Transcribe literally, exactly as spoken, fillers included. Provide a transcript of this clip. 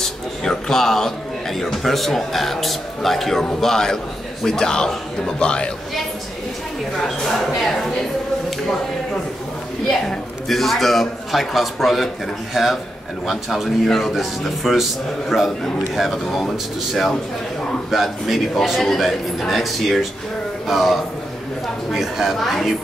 Your cloud and your personal apps, like your mobile, without the mobile. This is the high-class product that we have, and one thousand euro. This is the first product that we have at the moment to sell, but maybe possible that in the next years uh, we'll have a new